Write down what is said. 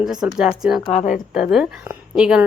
ಅಂದರೆ ಸ್ವಲ್ಪ ಜಾಸ್ತಿನ ಖಾರ ಇರ್ತದೆ. ಈಗ.